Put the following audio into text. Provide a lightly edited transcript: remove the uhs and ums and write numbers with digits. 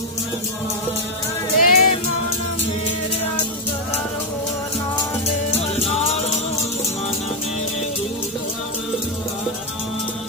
لے من میریا توں سدا رہو ہر نالے، ہر نال۔ من میرے دکھ سب۔